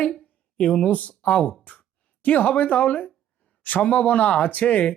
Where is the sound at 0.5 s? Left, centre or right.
Left.